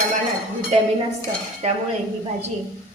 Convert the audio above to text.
प्रमाणात व्हिटॅमिन असतं, त्यामुळे ही भाजी.